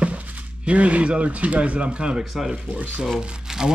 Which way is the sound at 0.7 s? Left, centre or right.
Right.